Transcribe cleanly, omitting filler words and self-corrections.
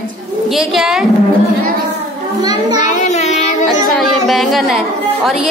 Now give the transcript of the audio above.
ये क्या है? अच्छा, ये बैंगन है। और ये?